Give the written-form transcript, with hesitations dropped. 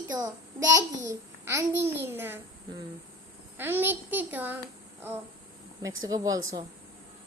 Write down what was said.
তো ব্যাগি আমি না। আমি তো ও। Mexico বলছো।